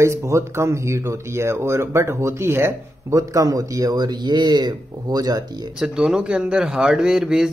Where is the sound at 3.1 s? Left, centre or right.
Right.